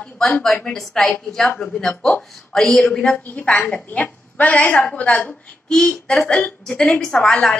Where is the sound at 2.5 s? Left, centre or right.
Centre; by 5.3 s left.